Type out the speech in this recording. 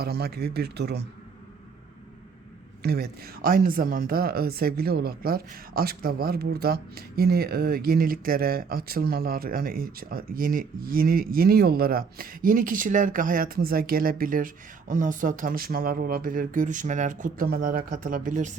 Arama gibi bir durum. Evet, aynı zamanda sevgili oğlaklar, aşk da var burada. Yeniliklere açılmalar, yani yeni yeni yeni yollara, yeni kişiler hayatınıza gelebilir. Ondan sonra tanışmalar olabilir, görüşmeler, kutlamalara katılabilirsiniz.